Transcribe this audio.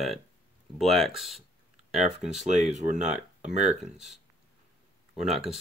That blacks, African slaves were not Americans, were not